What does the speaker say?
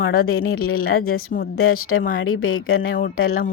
ಮಾಡೋದೇನಿರಲಿಲ್ಲ, just ಮುದ್ದೆ ಅಷ್ಟೇ ಮಾಡಿ ಬೇಗನೆ ಊಟ ಎಲ್ಲ.